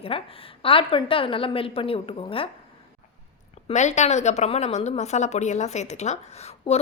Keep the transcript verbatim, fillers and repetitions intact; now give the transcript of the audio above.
Add பண்ணிட்டு அதை நல்லா மெல்ட் பண்ணி விட்டுக்கோங்க. மெல்ட் ஆனதுக்கப்புறமா நம்ம வந்து மசாலா பொடியெல்லாம் சேர்த்துக்கலாம். ஒரு.